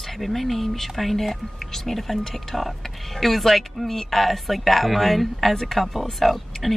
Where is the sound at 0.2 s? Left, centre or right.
Centre.